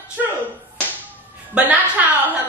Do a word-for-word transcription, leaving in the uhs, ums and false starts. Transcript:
True. But not child.